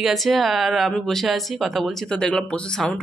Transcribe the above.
গেছে, আর আমি বসে আছি কথা বলছি। তো দেখলাম প্রচুর সাউন্ড।